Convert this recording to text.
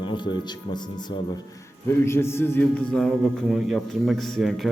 Ortaya çıkmasını sağlar. Ve ücretsiz yıldızname bakımı yaptırmak isteyen